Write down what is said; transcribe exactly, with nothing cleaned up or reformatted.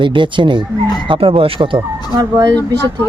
বেঁচে নেই। আপনার বয়স কত? আমার বয়স বিশের থেকে।